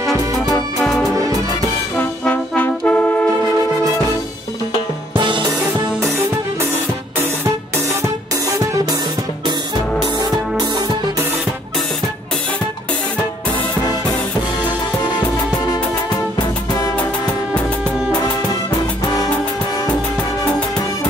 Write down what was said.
(no speech)